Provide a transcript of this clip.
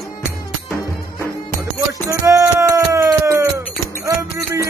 Hadi koçlarım. Ömrümü.